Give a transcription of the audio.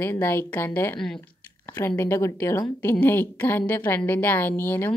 ഇതാ ഇക്കാന്റെ ഫ്രണ്ടിന്റെ കുട്ടികളും പിന്നെ ഇക്കാന്റെ ഫ്രണ്ടിന്റെ അനിയനും.